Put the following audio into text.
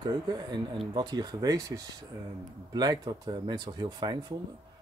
Keuken. En wat hier geweest is, blijkt dat mensen dat heel fijn vonden.